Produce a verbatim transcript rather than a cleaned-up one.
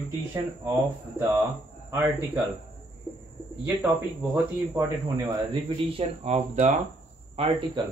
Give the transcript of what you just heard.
Repetition of the article, ये topic बहुत ही important होने वाला है। Repetition of the article.